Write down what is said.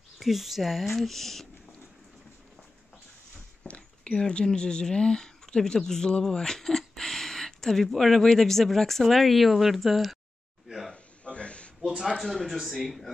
Güzel. Gördüğünüz üzere burada bir de buzdolabı var. Tabii bu arabayı da bize bıraksalar iyi olurdu. Yeah. Okay. We'll talk to them and just see.